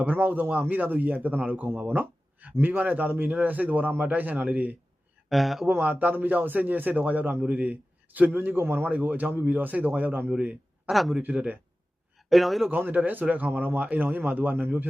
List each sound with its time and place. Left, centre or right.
0.0 s a man's voice: right
5.3 s speech: centre
5.8 s a man's voice: right
10.2 s a man's voice: right
10.8 s speech: centre
12.7 s a man's voice: right